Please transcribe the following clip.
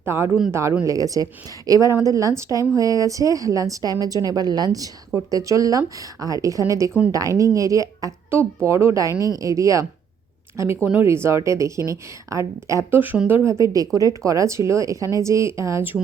দারুণ দারুণ লেগেছে। এবার আমাদের লাঞ্চ টাইম হয়ে গেছে। লাঞ্চ টাইমের জন্য এবার লাঞ্চ করতে চললাম। আর এখানে দেখুন ডাইনিং এরিয়া, এত বড় ডাইনিং এরিয়া আমি কোনো রিসর্টে দেখিনি। আর এত সুন্দরভাবে ডেকোরেট করা ছিল। এখানে যেই